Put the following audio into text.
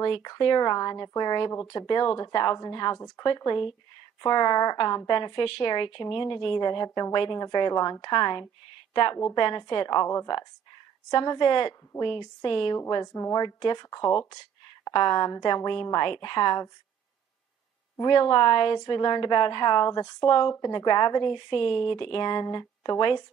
Clear on if we're able to build 1,000 houses quickly for our beneficiary community that have been waiting a very long time, that will benefit all of us. Some of it we see was more difficult than we might have realized. We learned about how the slope and the gravity feed in the waste.